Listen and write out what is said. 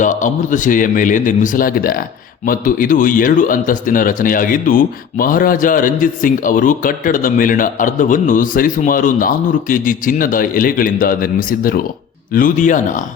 ಅಮೃತಶಿಲೆಯ ಮೇಲೆ ನಿರ್ಮಿಸಲಾಗಿದೆ ಮತ್ತು ಇದು ಎರಡು ಅಂತಸ್ತಿನ ರಚನೆಯಾಗಿದ್ದು, ಮಹಾರಾಜ ರಂಜಿತ್ ಸಿಂಗ್ ಅವರು ಕಟ್ಟಡದ ಮೇಲಿನ ಅರ್ಧವನ್ನು ಸರಿಸುಮಾರು 400 ಕೆಜಿ ಚಿನ್ನದ ಎಲೆಗಳಿಂದ ನಿರ್ಮಿಸಿದ್ದರು. ಲೂಧಿಯಾನ.